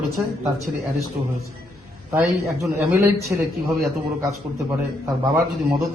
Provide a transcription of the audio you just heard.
করেছে, তার ছেলে অ্যারেস্টও হয়েছে। তাই একজন এমএলএর ছেলে কিভাবে এত বড় কাজ করতে পারে, তার বাবার যদি মদত।